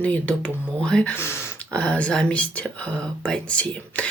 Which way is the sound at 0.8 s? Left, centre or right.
Centre.